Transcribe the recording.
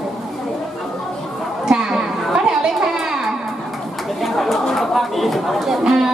ค่ะเข้าแถวเลยค่ะ